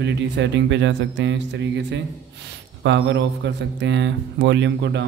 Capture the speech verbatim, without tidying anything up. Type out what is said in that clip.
Setting पे जा सकते हैं इस तरीके से, पावर ऑफ कर सकते हैं, वॉल्यूम को डाउन।